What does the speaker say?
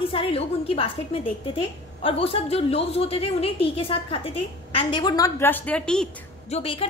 सारे लोग उनकी बास्केट में देखते थे और वो सब जो लोव्स होते थे उन्हें टी के साथ खाते थे। And they would not brush their teeth. जो बेकर